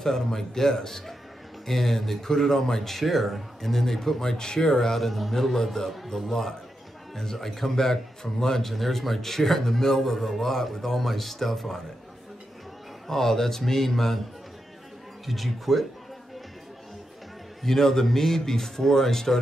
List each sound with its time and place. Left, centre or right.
0.0 s a man's voice: centre
4.4 s speech: left
4.9 s a man's voice: centre
7.2 s a man's voice: centre
13.1 s a man's voice: centre
15.2 s speech: centre
17.6 s a man's voice: centre